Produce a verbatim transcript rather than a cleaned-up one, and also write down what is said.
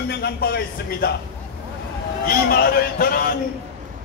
명한 바가 있습니다. 이 말을 들은.